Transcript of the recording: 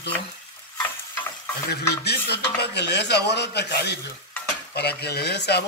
El refritito, esto es para que le dé sabor al pescadito. Para que le dé sabor.